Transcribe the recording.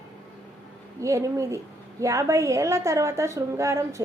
8. 50 ఏళ్ల తర్వాత శృంగారం.